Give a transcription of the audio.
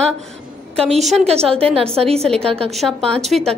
Commission के चलते nursery से लेकर कक्षा 5वीं तक।